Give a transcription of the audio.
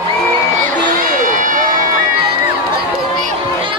Lagi.